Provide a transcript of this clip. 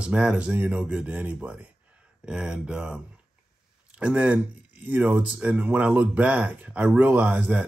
Matters, then you're no good to anybody. And then, you know, and when I look back, I realized that.